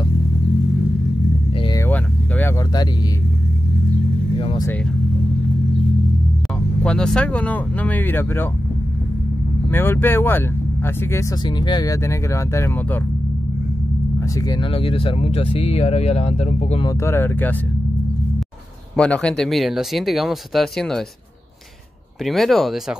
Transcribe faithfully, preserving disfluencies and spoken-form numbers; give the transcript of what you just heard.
Eh, bueno, lo voy a cortar y, y vamos a ir. Cuando salgo no, no me vibra, pero me golpea igual. Así que eso significa que voy a tener que levantar el motor. Así que no lo quiero usar mucho así. Ahora voy a levantar un poco el motor a ver qué hace. Bueno, gente, miren, lo siguiente que vamos a estar haciendo es: primero, desajustar.